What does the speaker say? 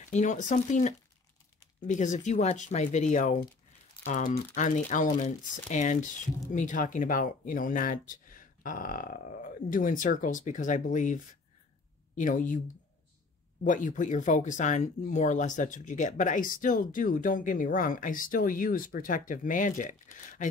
You know, something, because if you watched my video on the elements and me talking about, you know, not doing circles because I believe, you know, what you put your focus on, more or less that's what you get. But I still do, don't get me wrong, I still use protective magic. I